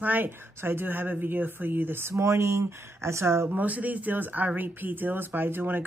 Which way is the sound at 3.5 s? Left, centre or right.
Right.